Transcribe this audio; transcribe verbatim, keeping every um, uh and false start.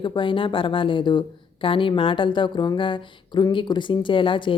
చేయకపోయినా ఫర్వాలేదు. కానీ మాటలతో కృంగ కృంగి కృశించేలా.